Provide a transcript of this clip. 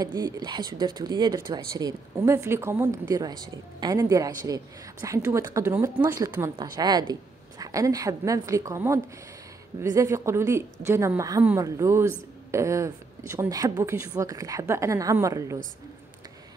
هادي الحشو درتو ليا درتو 20، و même في les commandes نديرو 20، أنا ندير 20، بصح نتوما تقدروا من 12 ل 18 عادي. بصح أنا نحب même في les commandes بزاف يقولوا لي جانا معمر لوز، شغل نحبو كي نشوفوا هكاك الحبة، أنا نعمر اللوز.